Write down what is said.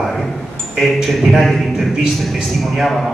E centinaia di interviste testimoniavano.